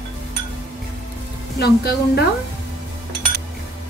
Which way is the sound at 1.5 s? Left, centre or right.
Left.